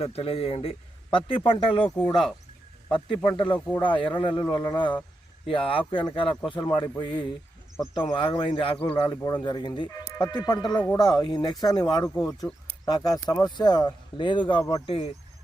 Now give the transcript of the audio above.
తెలియజేయండి. పత్తి పంటలో కూడా ఎర్ర నెలల వలన ఈ ఆకు వెనకాల కొసలు మాడిపోయి మొత్తం ఆగమైంది, ఆకులు రాలిపోవడం జరిగింది. పత్తి పంటలో కూడా ఈ నెక్సాన్ని వాడుకోవచ్చు. నాకు ఆ సమస్య లేదు కాబట్టి.